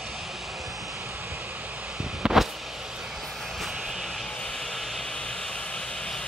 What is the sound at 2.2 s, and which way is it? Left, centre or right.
Vehicle, centre.